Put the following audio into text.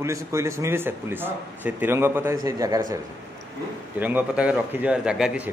Police କହିଲେ ଶୁଣିବେ sir? Police ସେ ତିରଙ୍ଗା ପତାକା ସେ ଜାଗାରେ ସାର୍, ତିରଙ୍ଗା ପତାକା ରଖିଯିବା ଜାଗା କି?